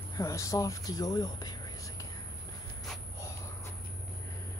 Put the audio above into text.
Here are soft yo-yo berries again.